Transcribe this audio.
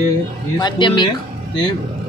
हे school आहे ते.